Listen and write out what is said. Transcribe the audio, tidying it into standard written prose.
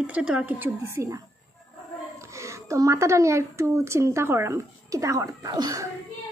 ভিতরে তো আর কিছু দিছি না। তো মাথাটা নিয়ে একটু চিন্তা করলাম কিতা করতাম।